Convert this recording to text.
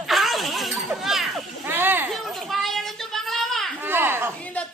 இவனுக்கு பாயெழுந்து பங்களாவா? இந்த.